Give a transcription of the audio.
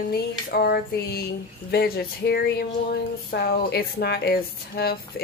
And these are the vegetarian ones, so it's not as tough.